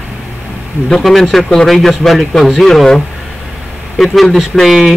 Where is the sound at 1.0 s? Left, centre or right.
Centre.